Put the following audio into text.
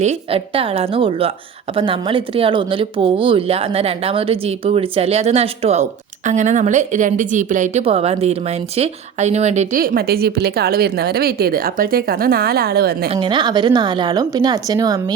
8 ആളാന്ന് കൊള്ളുക. അപ്പം നമ്മൾ ഇത്രയും ആൾ ഒന്നിൽ പോവില്ല. എന്നാൽ രണ്ടാമതൊരു ജീപ്പ് പിടിച്ചാൽ അത് നഷ്ടമാവും. അങ്ങനെ നമ്മൾ 2 ജീപ്പിലായിട്ട് പോകാൻ തീരുമാനിച്ച് അതിന് വേണ്ടിയിട്ട് മറ്റേ ജീപ്പിലേക്ക് ആൾ വരുന്നവരെ വെയിറ്റ് ചെയ്ത്. അപ്പോഴത്തേക്കാണ് 4 ആൾ വന്നത്. അങ്ങനെ അവർ 4 ആളും പിന്നെ അച്ഛനും അമ്മയും.